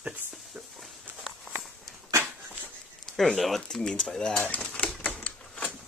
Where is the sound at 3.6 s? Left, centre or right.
Centre.